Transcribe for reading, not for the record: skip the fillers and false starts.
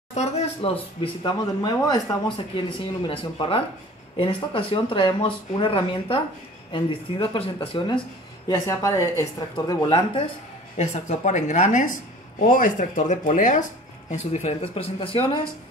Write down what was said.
Tardes, los visitamos de nuevo, estamos aquí en Diseño e Iluminación Parral. En esta ocasión traemos una herramienta en distintas presentaciones, ya sea para extractor de volantes, extractor para engranes o extractor de poleas en sus diferentes presentaciones.